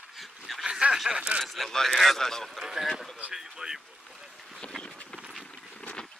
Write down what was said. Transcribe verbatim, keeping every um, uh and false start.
والله هذا شيء طيب.